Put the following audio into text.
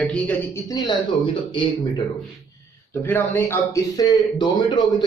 ठीक है जी, इतनी लेंथ होगी तो 1 मीटर होगी। तो फिर हमने अब इससे 2 मीटर होगी तो।